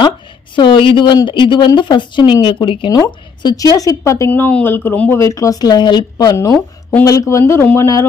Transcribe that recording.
So இது வந்து first நீங்கள் குடிக்கணும். So chia seed பார்த்தீங்கன்னா உங்களுக்கு ரொம்ப வெயிட் லாஸில் ஹெல்ப் பண்ணும். உங்களுக்கு வந்து ரொம்ப நேரம்.